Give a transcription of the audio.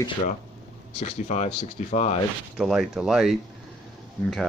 65, 65, delight, delight. Okay.